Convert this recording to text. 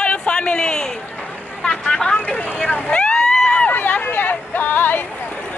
Family. Pambihira. We are here, guys.